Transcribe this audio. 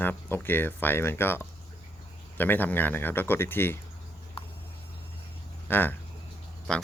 ครับ โอเค ไฟมันก็ จะไม่ทำงานนะครับ แล้วกดอีกที ฟัง